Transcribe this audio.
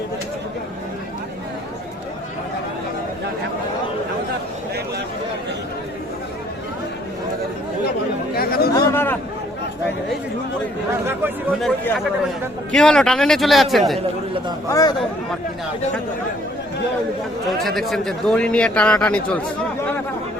কি হলো, টানে নিয়ে চলে যাচ্ছেন যে? চলছে, দেখছেন যে দড়ি নিয়ে টানাটানি চলছে।